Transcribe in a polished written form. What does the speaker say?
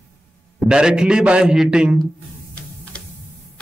Directly by heating.